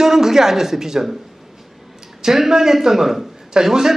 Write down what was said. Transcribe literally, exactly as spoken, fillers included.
비전은 그게 아니었어요. 비전은. 제일 많이 했던 거는, 자, 요셉.